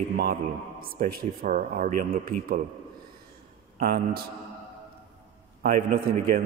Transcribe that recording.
Model, especially for our younger people. And I have nothing against.